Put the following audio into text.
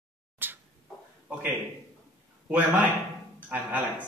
Okay, who am I? I'm Alex.